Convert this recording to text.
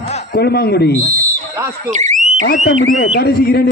கொல்லுமாங்குடி. ஆட்டம் முடிய கடைசி 2.